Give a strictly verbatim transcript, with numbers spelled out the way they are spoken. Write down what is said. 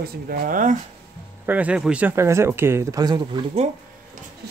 있습니다. 빨간색 보이시죠? 빨간색. 오케이. 또 방송도 보이고.